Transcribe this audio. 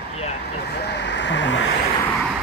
Yeah.